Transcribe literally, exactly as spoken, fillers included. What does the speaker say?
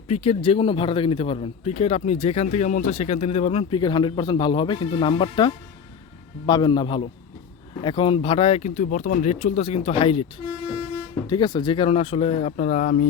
Picket যে কোনো ভাড়া থেকে নিতে পারবেন। পিকেট আপনি যেখান থেকে মন চায় সেখান থেকে নিতে পারবেন। Picket hundred percent ভালো হবে, কিন্তু নাম্বারটা পাবেন না ভালো। এখন ভাড়ায় কিন্তু বর্তমান রেট চলতেছে কিন্তু হাই রেট, ঠিক আছে? যে কারণে আসলে আপনারা আমি।